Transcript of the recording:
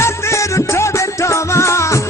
تي رٺو ويٺو آ.